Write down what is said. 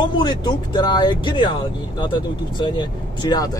Komunitu, která je geniální na této YouTube scéně, přidáte.